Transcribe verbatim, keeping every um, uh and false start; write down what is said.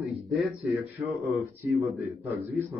Йдеться, якщо в цій води. Так, звісно.